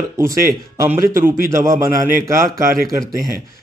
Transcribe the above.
उसे अमृत रूपी दवा बनाने का कार्य करते हैं।